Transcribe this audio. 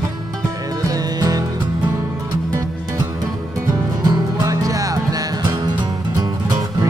Better than you. Watch out now.